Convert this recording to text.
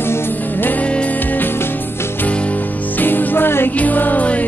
Seems like you always.